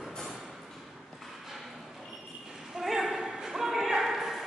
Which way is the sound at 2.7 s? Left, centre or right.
Centre.